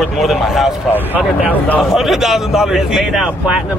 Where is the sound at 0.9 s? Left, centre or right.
Right.